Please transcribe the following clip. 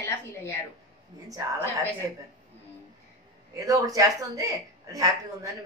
ఎలా ఫీల్ అయ్యారు? నేను చాలా హ్యాపీ అయిపోయాను. ఏదో ఒకటి చేస్తుంది, అది హ్యాపీగా ఉందని.